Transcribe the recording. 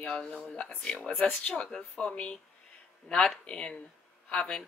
Y'all know last year was a struggle for me, not in having